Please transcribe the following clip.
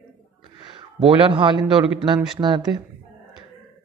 Boylar halinde örgütlenmişlerdi.